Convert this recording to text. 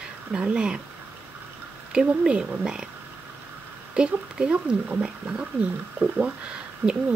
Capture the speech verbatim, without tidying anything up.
Đó là cái vấn đề của bạn, cái góc, cái góc nhìn của bạn và góc nhìn của những người.